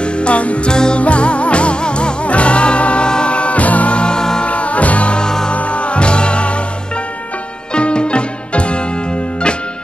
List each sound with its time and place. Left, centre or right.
0.0 s music: left
0.7 s music: left
4.5 s music: left
5.2 s music: centre
5.5 s music: left
7.7 s music: left